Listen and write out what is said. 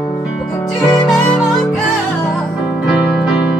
Pour que tu m'aimes encore.